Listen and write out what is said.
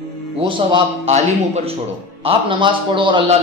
वो सब आप आलिमों पर छोड़ो, आप नमाज पढ़ो और अल्लाह।